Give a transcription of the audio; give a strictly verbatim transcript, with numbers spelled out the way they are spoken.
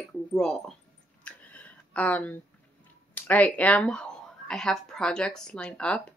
Raw. Um, I am, I have projects lined up.